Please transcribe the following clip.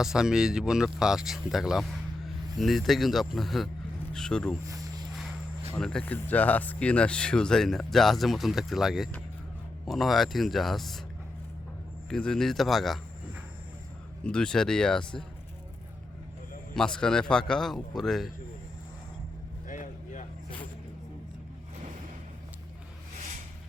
আমি এই জীবনের ফার্স্ট দেখলাম। নিচে কিন্তু আপনার শোরুম, অনেকটা কি জাহাজ কি না সেও জানি না, জাহাজের মতন দেখতে লাগে মনে হয়, I think জাহাজ, কিন্তু নিচে ফাঁকা, দুই সাইডে ইয়ে আছে, মাঝখানে ফাঁকা, উপরে।